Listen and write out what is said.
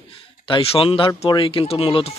তাই সন্ধ্যার পরেই কিন্তু মূলত।